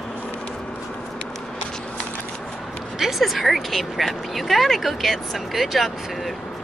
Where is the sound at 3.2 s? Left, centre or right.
Centre.